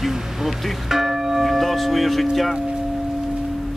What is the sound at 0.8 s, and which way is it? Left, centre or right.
Church bell, centre.